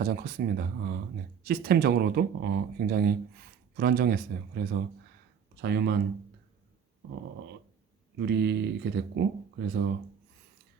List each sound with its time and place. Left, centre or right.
0.0 s speech: right
8.2 s speech: right